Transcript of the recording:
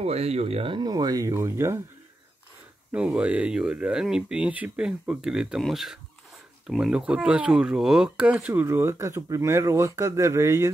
No vaya a llorar, no vaya a llorar. No vaya a llorar, mi príncipe, porque le estamos tomando foto a su rosca, su rosca, su primer rosca de Reyes.